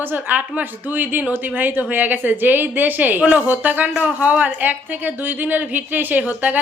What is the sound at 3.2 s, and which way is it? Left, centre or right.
Speech, right.